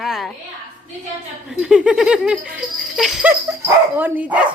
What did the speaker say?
হ্যাঁ, ও নিজে।